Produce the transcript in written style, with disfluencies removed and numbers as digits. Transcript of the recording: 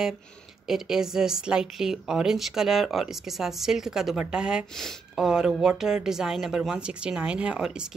It is slightly orange colour और इसके साथ सिल्क का दुपट्टा है और water design number 169 है और इसकी।